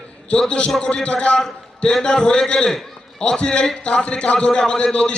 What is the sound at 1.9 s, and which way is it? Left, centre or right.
A man's voice, centre.